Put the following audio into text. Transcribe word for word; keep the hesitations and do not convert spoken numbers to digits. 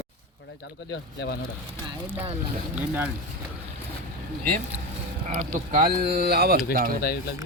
ચાલુ કરી દો લેવાનો. હા, એ દાળ. એમ આ તો કાલ આવે.